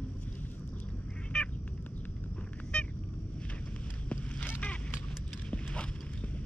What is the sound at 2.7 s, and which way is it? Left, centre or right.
Cat, centre.